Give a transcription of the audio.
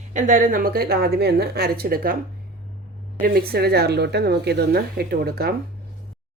എന്തായാലും നമുക്ക് ആദ്യമേ ഒന്ന് അരച്ചെടുക്കാം. ഒരു മിക്സിയുടെ ജാറിലോട്ട് നമുക്കിതൊന്ന് ഇട്ട് കൊടുക്കാം.